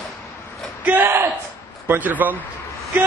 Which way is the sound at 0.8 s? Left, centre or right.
Right.